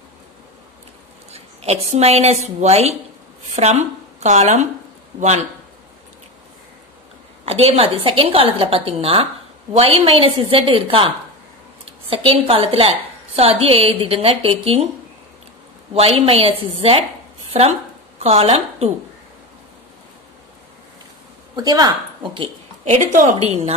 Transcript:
X minus y from column 1. அதே மாதிரி second காலத்துல பாத்தீங்கன்னா y minus z இருக்கா செகண்ட் காலத்துல? சோ அது எழுதிடுங்க, taking y minus z from column 2. ஓகேவா? ஓகே, எடுத்தோம் அப்படின்னா.